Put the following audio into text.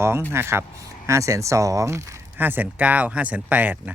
นะครับ502,000 509,000 508,000นะ